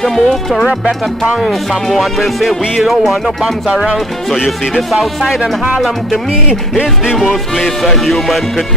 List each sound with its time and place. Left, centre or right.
0.0 s speech: centre
0.7 s music: right
1.4 s speech: centre
7.5 s speech: centre